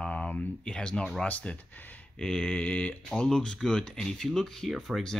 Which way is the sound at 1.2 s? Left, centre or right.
Left.